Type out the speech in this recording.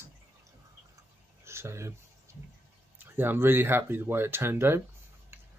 So yeah, I'm really happy the way it turned out.